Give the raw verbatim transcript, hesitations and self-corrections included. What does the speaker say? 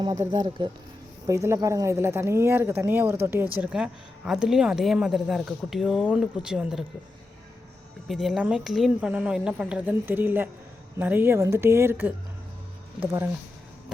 மாதிரி தான் இருக்குது. இப்போ இதில் பாருங்கள், இதில் தனியாக இருக்குது. தனியாக ஒரு தொட்டி வச்சுருக்கேன். அதுலேயும் அதே மாதிரி தான் இருக்குது. குட்டியோண்டு பூச்சி வந்திருக்கு. இப்போ இது எல்லாமே க்ளீன் பண்ணணும். என்ன பண்ணுறதுன்னு தெரியல. நிறைய வந்துகிட்டே இருக்குது. இது பாருங்கள்.